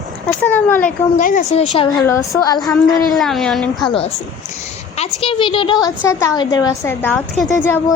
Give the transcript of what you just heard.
আসসালামু আলাইকুম গাইজ, আশা করি সবাই ভালো আছো। আলহামদুলিল্লাহ আমি অনেক ভালো আছি। আজকের ভিডিওটা হচ্ছে তাওহিদের বাসায় দাওয়াত খেতে যাব।